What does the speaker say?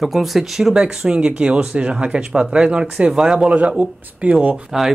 Então quando você tira o backswing aqui, ou seja, a raquete para trás, na hora que você vai, a bola já espirrou. Aí